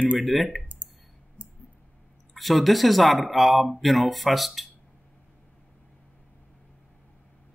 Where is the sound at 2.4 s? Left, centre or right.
Centre.